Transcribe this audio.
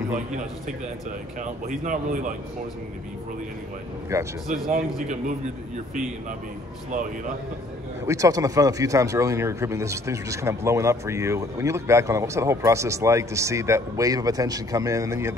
Like, you know, just take that into account. But he's not really like forcing me to be really anyway. Gotcha. Just as long as you can move your feet and not be slow, you know? We talked on the phone a few times early in your recruitment. Things were just kind of blowing up for you. When you look back on it, what was that whole process like to see that wave of attention come in, and then you have